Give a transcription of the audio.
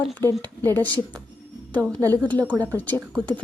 Confident లీడర్షిప్తో నలుగురిలో కూడా ప్రత్యేక గుర్తింపు.